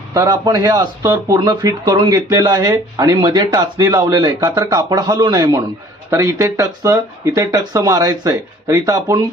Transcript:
तर आपण हे अस्तर पूर्ण फिट करून घेतलेलं आहे आणि मध्ये टाचणी लावलेलं आहे, का तर कापड हलू नये म्हणून. तर इथे टक्स मारायचं आहे. तर इथं आपण.